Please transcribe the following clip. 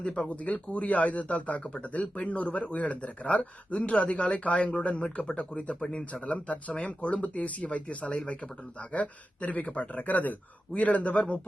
பகுதியில் கூரிய ஆயுதத்தால் தாக்கப்பட்டதில் பெண் ஒருவர் உயிரிழந்திருக்கிறார். இன்று அதிகாலை காயங்களுடன் மீட்கப்பட்ட குறித்த பெண்ணின் சடலம் தற்சமயம் கொழும்பு தேசிய வைத்தியசாலையில் வைக்கப்பட்டுள்ளதாக தெரிவிக்கப்பட்டிருக்கிறது. உயிரிழந்தவர்.